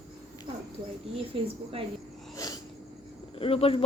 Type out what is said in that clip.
ফালতু ID, Facebook ID. Rupesh.